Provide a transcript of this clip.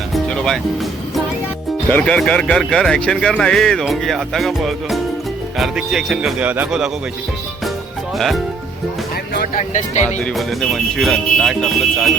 चलो बाय. कर कर कर कर कर, ॲक्शन कर ना. ए धोंगी, आता का पळतो? कार्तिकची ॲक्शन करतोय. दाखव दाखव कशी कशी हा. I am not understanding. Madhuri बोलले ते मंचुरियन लास्ट आपलं चालू.